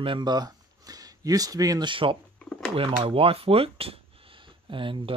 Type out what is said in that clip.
Remember, used to be in the shop where my wife worked, and